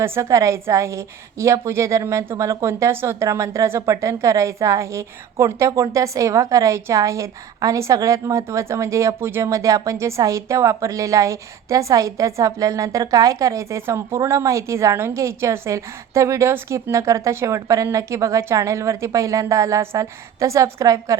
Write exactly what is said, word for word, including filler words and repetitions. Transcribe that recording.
कसं करायचं आहे, या पूजेदरम्यान तुम्हाला कोणत्या स्तोत्रा मंत्राचं पठण करायचं आहे, कोणत्या कोणत्या सेवा करायच्या आहेत आणि सगळ्यात महत्त्वाचं म्हणजे या पूजेमध्ये आपण जे साहित्य वापरलेलं आहे त्या साहित्याचं आपल्याला नंतर काय करायचं आहे, संपूर्ण माहिती जाणून घ्यायची असेल तर व्हिडिओ स्किप न करता शेवटपर्यंत नक्की बघा. चॅनलवरती पहिल्यांदा आला असाल तर सबस्क्राईब करा.